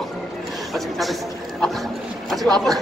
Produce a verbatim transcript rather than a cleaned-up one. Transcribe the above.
아, 지금 잘했어. 아빠, 아, 지금 아빠.